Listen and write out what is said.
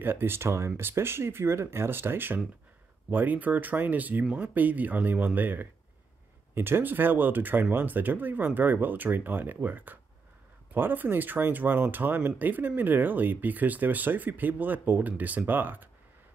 At this time, especially if you're at an outer station waiting for a train, as you might be the only one there. In terms of how well the train runs, they generally run very well during iNetwork. Quite often these trains run on time and even a minute early because there are so few people that board and disembark.